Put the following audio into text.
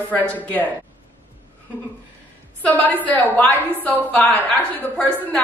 French again. Somebody said, why are you so fine? Actually, the person that